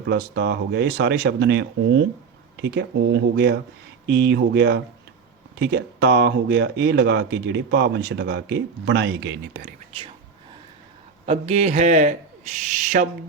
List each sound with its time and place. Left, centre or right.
0.1 s speech: right
11.3 s a man's voice: right